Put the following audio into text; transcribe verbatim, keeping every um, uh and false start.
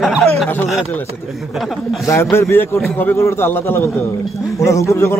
আসল জায়গায় চলে আসছে। জাহেদ ভাইয়ের বিয়ে করছে কবে করবে তো আল্লাহ তাআলা বলতে হবে, ওনার হুকুম যখন।